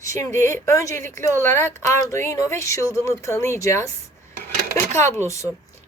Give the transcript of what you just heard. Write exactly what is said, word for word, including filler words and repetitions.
Şimdi öncelikli olarak Arduino ve Shield'ını tanıyacağız. Ve kablosu.